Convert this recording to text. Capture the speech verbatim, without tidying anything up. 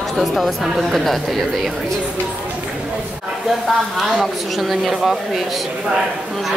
Что осталось нам только до отеля доехать. Макс уже на нервах весь. Уже.